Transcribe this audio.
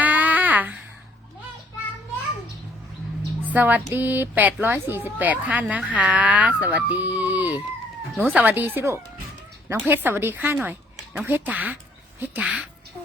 สวัสดี 848 ท่านนะคะ สวัสดี หนูสวัสดีสิลูก น้องเพชรสวัสดีค่ะหน่อย น้องเพชรจ๋า เพชรจ๋า